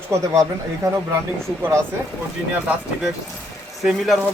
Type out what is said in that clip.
করতে পারবেন। এখানেও ব্র্যান্ডিং শু করা আছে, original dusty bag similar হবে।